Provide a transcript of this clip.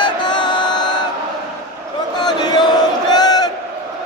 Lehmann!